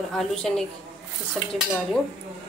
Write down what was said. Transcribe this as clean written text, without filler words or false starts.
आलू चने की सब्जी बना रही हूँ।